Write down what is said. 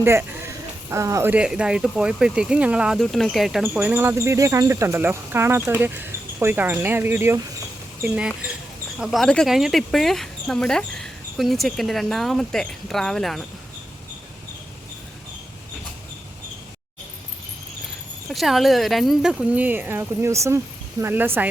ഒരു ഇതായിട്ട് പോയപ്പോഴത്തേക്കും ഞങ്ങൾ ആദൂട്ടനൊക്കെ ആയിട്ടാണ് പോയത്. നിങ്ങളത് വീഡിയോ കണ്ടിട്ടുണ്ടല്ലോ, കാണാത്തവർ പോയി കാണണേ ആ വീഡിയോ. പിന്നെ അപ്പോൾ അതൊക്കെ കഴിഞ്ഞിട്ട് ഇപ്പോഴേ നമ്മുടെ കുഞ്ഞിച്ചെക്കന്റെ രണ്ടാമത്തെ ട്രാവലാണ്. പക്ഷെ ആൾ രണ്ട് കുഞ്ഞൂസും നല്ല.